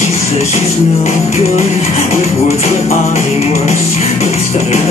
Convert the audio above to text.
She says she's no good with words, but I'm worse. Let's start.